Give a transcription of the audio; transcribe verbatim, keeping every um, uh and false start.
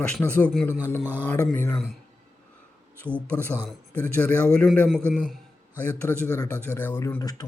Freshness നോക്കുമ്പോൾ നല്ല നാടൻ മീനാണ്, സൂപ്പർ സാധനം. പിന്നെ ചെറിയ ആവോലി ഉണ്ട് നമുക്കിന്ന്. അത് എത്ര വെച്ച് തരാം കേട്ടോ. ചെറിയ ആവോലി ഉണ്ട് ഇഷ്ടം.